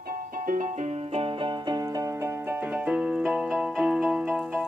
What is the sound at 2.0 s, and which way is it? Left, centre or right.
Music, right.